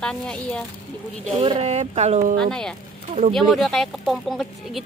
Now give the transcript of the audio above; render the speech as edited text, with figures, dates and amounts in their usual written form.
Ikannya iya, dibudidaya. Urep kalau mana ya? Dia model kayak kepompong kecil gitu.